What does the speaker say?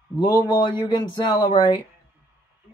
Louisville, you can celebrate.